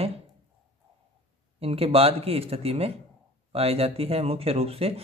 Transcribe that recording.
इनके बाद की स्थिति में पाई जाती है मुख्य रूप से।